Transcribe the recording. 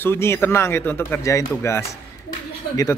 Sunyi, tenang gitu untuk kerjain tugas. Gitu.